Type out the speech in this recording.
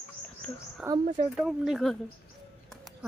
अब मैं चलता हूँ अपने घर।